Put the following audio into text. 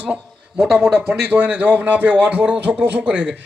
મોટા મોટા પંડિતો એને જવાબ ના આપે, 8 વર્ષનો છોકરો શું કરે?